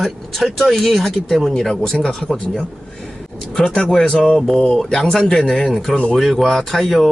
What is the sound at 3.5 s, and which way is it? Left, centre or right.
Speech, centre.